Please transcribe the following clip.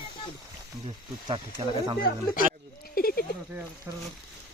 तू चाट, त्याला काय समजायचं नाही.